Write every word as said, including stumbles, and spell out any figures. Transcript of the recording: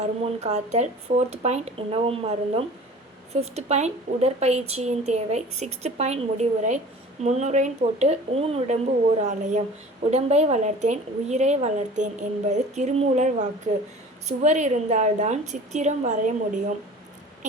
வருமுன் காத்தல். Fourth point உணவும் மருந்தும். ஃபிஃப்த் பாயிண்ட் உடற்பயிற்சியின் தேவை. சிக்ஸ்த் பாயிண்ட் முடிவுரை. முன்னுரைன்னு போட்டு ஊன் உடம்பு ஓர் ஆலயம், உடம்பை வளர்த்தேன் உயிரை வளர்த்தேன் என்பது திருமூலர் வாக்கு. சுவர் இருந்தால்தான் சித்திரம் வரைய முடியும்.